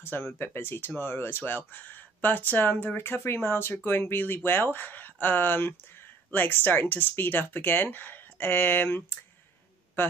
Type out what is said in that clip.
Because I'm a bit busy tomorrow as well. But the recovery miles are going really well. Legs starting to speed up again. But